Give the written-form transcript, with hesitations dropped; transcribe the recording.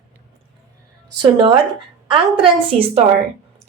Sunod, ang transistor.